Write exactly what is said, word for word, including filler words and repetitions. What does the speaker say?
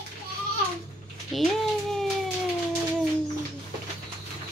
Yay!